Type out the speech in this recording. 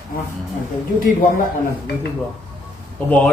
อ่ะ อันก็อยู่ที่ดวงละอันนั้น อยู่ที่ดวง ก็บอก